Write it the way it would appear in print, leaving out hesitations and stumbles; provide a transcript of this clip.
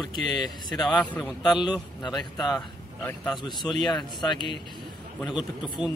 Porque ser abajo, remontarlo, la pareja estaba súper sólida, el saque, buenos golpes profundos.